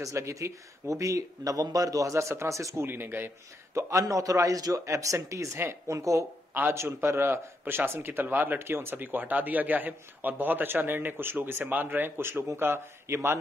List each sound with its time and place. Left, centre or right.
0.0 s speech: right
3.7 s speech: right
5.6 s a man's voice: right
5.9 s speech: right
6.5 s a man's voice: right